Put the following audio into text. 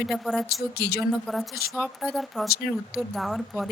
এটা পড়াচ্ছ, কী জন্য পড়াচ্ছ, সবটা তার প্রশ্নের উত্তর দেওয়ার পরে।